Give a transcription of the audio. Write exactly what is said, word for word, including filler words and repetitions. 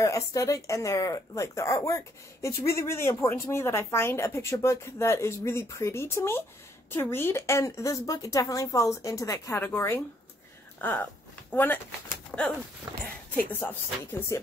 Aesthetic and their like their artwork. It's really, really important to me that I find a picture book that is really pretty to me to read, and this book definitely falls into that category. Uh, one, uh, take this off so you can see it.